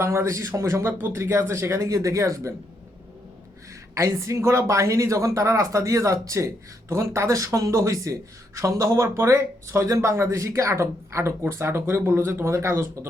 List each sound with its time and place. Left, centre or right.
0.0 s speech: right
3.9 s speech: right